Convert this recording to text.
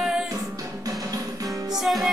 Se.